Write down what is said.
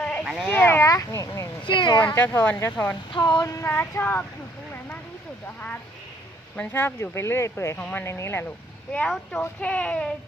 มาแล้ว ชื่ออะไรนะ นี่นี่ ชื่ออะไร โทนเจ้าโทนเจ้าโทน โทนนะชอบอยู่ตรงไหนมากที่สุดเหรอครับ มันชอบอยู่ไปเรื่อยเปื่อยของมันในนี้แหละลูก แล้วโจเข้